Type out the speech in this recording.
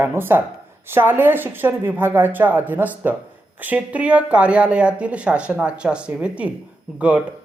त्यानुसार शालेय शिक्षण विभागाच्या अधीनस्थ क्षेत्रीय कार्यालयातील शासनाच्या सेवेतील गट.